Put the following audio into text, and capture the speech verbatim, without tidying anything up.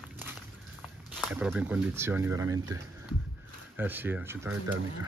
È proprio in condizioni veramente. Eh sì, è una centrale termica.